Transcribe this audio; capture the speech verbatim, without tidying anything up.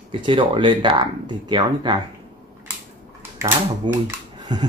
Cái chế độ lên đạn thì kéo như này khá là vui.